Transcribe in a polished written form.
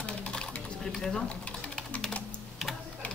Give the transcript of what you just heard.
스크립트에서.